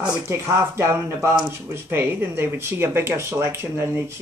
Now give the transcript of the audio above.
I would take half down and the balance was paid, and they would see a bigger selection than they'd